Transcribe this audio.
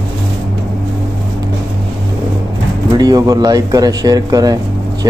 Video को like करें, share करें।